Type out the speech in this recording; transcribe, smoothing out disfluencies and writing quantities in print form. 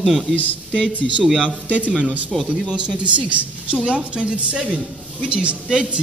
Ọgbọ̀n is 30. So we have 30 minus 4 to give us 26. So we have 27, which is 30.